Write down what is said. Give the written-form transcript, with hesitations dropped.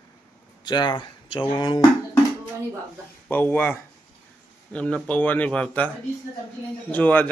ચા, ચવાણું, પૌવા. એમને પૌવાની ભાવતા. જો આ.